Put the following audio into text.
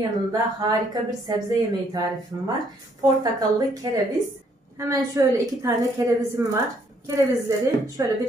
Yanında harika bir sebze yemeği tarifim var. Portakallı kereviz. Hemen şöyle iki tane kerevizim var. Kerevizleri şöyle bir